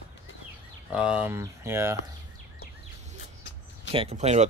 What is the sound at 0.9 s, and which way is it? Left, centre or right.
Speech, centre.